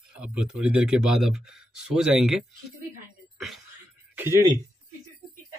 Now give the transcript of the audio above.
अब थोड़ी देर के बाद अब सो जाएंगे। खिचड़ी।